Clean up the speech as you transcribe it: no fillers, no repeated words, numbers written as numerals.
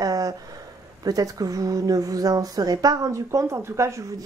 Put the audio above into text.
Peut-être que vous ne vous en serez pas rendu compte. En tout cas, je vous dis.